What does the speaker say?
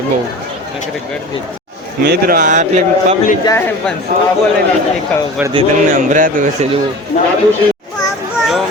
બહુ નકરી ગરદી. મિત્રો, આટલી પબ્લિક જાય પણ શું બોલે ને એટલી ખબર પડતી તમને, સંભળાતું હશે. જુઓ જો.